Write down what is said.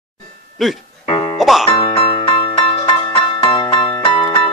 Nu, hoppa!